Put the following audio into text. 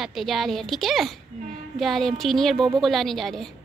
आते जा रहे हैं, ठीक है, जा रहे हैं हम चीनी और बोबो को लाने जा रहे हैं।